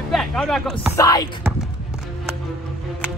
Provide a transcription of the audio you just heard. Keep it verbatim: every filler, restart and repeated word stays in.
Back. I'm not gonna psych.